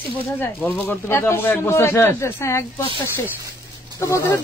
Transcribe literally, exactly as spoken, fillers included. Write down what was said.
বোঝা যায়। গল্প করতে করতে আমাকে এক বস্তা শেষ। হ্যাঁ, এক বস্তা শেষ। তো বলতেছে।